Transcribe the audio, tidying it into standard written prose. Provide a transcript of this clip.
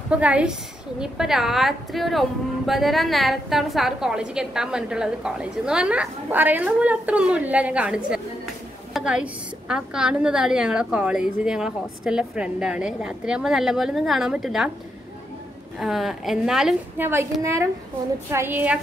അപ്പോൾ ഗൈസ്, ഇനിയിപ്പോൾ രാത്രി ഒരു 9:30 നേരത്താണ് സാറ് കോളേജിലേക്ക് എത്താൻ പറഞ്ഞിട്ടുള്ളത്. കോളേജ് എന്ന് പറഞ്ഞാൽ പറയുന്ന പോലെ അത്ര ഒന്നുമില്ല, ഞാൻ കാണിച്ചത്. ഗൈസ്, ആ കാണുന്നതാണ് ഞങ്ങളെ കോളേജ്, ഞങ്ങളെ ഹോസ്റ്റലിലെ ഫ്രണ്ടാണ്. രാത്രിയാകുമ്പോൾ നല്ലപോലെ ഒന്നും കാണാൻ പറ്റില്ല, എന്നാലും ഞാൻ വൈകുന്നേരം ഒന്ന് ട്രൈ ചെയ്യാം.